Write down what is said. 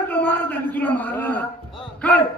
तो महाराजांनी तुला मारला ना काय?